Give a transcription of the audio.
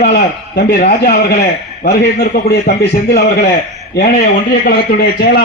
தம்பி ராஜா அவர்களே, வருகை இருக்கக்கூடிய தம்பி செந்தில் அவர்களே, ஏனைய ஒன்றிய கழகத்துடைய செயலாளர்.